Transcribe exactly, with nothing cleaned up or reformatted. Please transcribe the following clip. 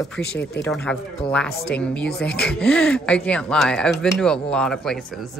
Appreciate they don't have blasting music. I can't lie. I've been to a lot of places.